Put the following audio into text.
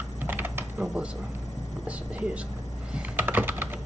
Here's.